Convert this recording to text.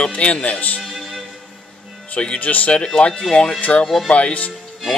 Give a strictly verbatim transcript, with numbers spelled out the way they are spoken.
Built in this. So you just set it like you want it, treble or bass. And